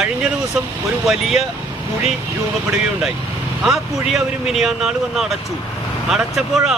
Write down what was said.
കഴിഞ്ഞ ദിവസം ഒരു വലിയ കുഴി രൂപപ്പെടുകയുണ്ടായി. ആ കുഴി അവർ മിനിയാന്നാൾ വന്ന് അടച്ചു. അടച്ചപ്പോഴാണ്.